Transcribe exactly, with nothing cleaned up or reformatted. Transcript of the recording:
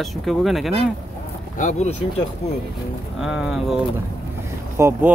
Shumka bo'lgan ekan, a? Ha, buni shumka qilib qo'ydik. Ha, bo'ldi. Xo'p, bu.